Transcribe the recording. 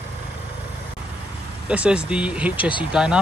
This is the HSE Dynamic.